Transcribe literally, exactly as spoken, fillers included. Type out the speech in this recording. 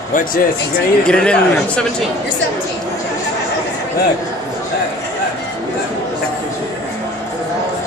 Watch this. He's gonna eat it. Get it in there. I'm seventeen. You're seventeen. Look.